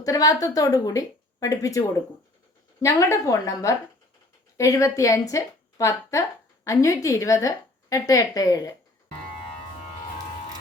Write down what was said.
ഉത്തരവാദിത്വത്തോടു കൂടി പഠിപ്പിച്ചു കൊടുക്കും. ഞങ്ങളുടെ ഫോൺ നമ്പർ 7510520887.